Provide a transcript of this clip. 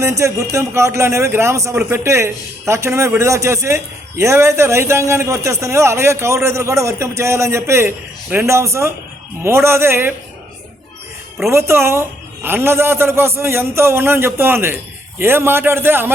నుంచి గుర్తింపు కార్డులు అనేవి గ్రామ సభలు పెట్టి తక్షణమే విడుదల చేసి ఏవైతే రైతాంగానికి వర్తిస్తున్నాయో అలాగే కౌలు రైతులు కూడా వర్తింపు చేయాలని చెప్పి రెండో అంశం. మూడోది, ప్రభుత్వం అన్నదాతల కోసం ఎంతో ఉన్నాయని చెప్తూ ఉంది. ఏం మాట్లాడితే.